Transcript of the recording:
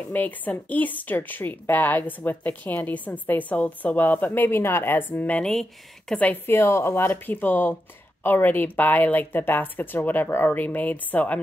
Make some Easter treat bags with the candy since they sold so well, but maybe not as many because I feel a lot of people already buy like the baskets or whatever already made, so I'm